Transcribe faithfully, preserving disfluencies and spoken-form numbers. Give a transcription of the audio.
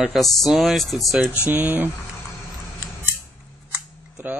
Marcações, tudo certinho.